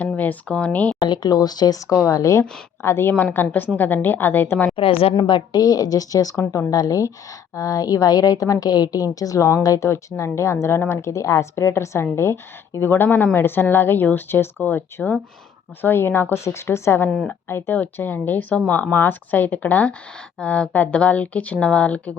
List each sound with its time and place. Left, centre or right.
0.2 s speech: centre
1.0 s speech: left
2.0 s speech: left
2.8 s a woman's voice: left
5.1 s a woman's voice: left; by 22.2 s centre